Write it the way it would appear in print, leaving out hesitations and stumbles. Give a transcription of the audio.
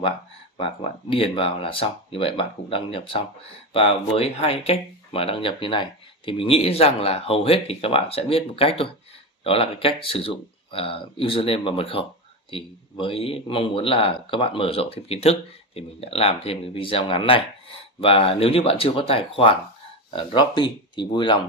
Bạn và các bạn điền vào là xong. Như vậy bạn cũng đăng nhập xong. Và với hai cách mà đăng nhập như này thì mình nghĩ rằng là hầu hết thì các bạn sẽ biết một cách thôi, đó là cái cách sử dụng username và mật khẩu. Thì với mong muốn là các bạn mở rộng thêm kiến thức thì mình đã làm thêm cái video ngắn này. Và nếu như bạn chưa có tài khoản Droppii thì vui lòng.